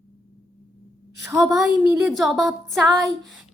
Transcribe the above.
সবাই মিলে জবাব চাই।